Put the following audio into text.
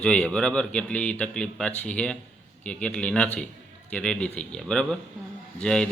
જોઈએ, બરાબર, કેટલી તકલીફ પાછી છે કે કેટલી નથી, કે રેડી થઈ ગયા, બરાબર. જય.